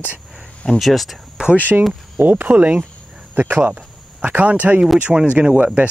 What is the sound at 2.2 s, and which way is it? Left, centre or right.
Speech, right.